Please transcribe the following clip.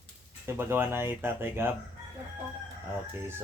Bagawa na Tatay Gab? Opo. Okay, so.